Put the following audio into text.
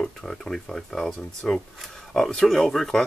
About 25,000. So certainly all very classy.